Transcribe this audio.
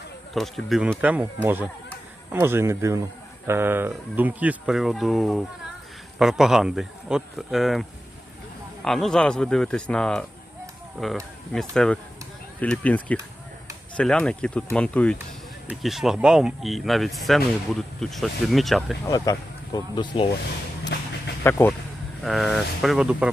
Трошки дивну тему, може, а може, і не дивну. Думки з приводу пропаганди. От, ну зараз ви дивитесь на місцевих філіппінських селян, які тут монтують якийсь шлагбаум і навіть сценою будуть тут щось відмічати. Але так, то до слова. Так от, з приводу